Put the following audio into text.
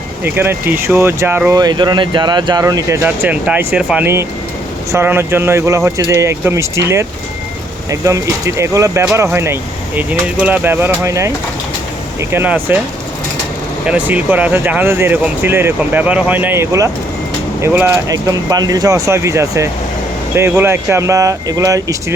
এখানে টিস্যু, ঝাড়ু, এই ধরনের যারা ঝাড়ু নিতে যাচ্ছেন টাইলসের পানি সরানোর জন্য, এগুলো হচ্ছে যে একদম স্টিলের, একদম স্টিল, এগুলো ব্যবহার হয় নাই, এই জিনিসগুলো ব্যবহার হয় নাই। এখানে আছে, এখানে সিল করা আছে, জাহাজে যেরকম ছিল এরকম, ব্যবহার হয় নাই এগুলা। এগুলা একদম বান্ডিল সহ 6 পিস আছে। তো এগুলো একটা আমরা এগুলা স্টিল।